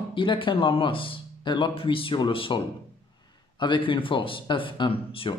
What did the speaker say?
إلا كان la masse, elle appuie sur le sol avec une force Fm sur.